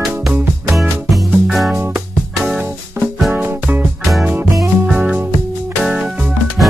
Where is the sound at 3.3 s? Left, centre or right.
Right.